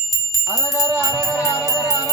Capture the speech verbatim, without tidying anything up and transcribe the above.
அரகர அரகர அரகர.